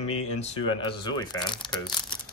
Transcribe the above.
Me into an Ezzalzouli fan, because